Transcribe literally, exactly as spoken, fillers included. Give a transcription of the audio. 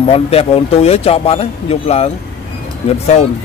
បនផ្ទះបងទូយចប់បាត់យប់ឡើងងឹតសូន្យ។